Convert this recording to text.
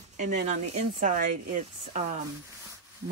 And then on the inside, it's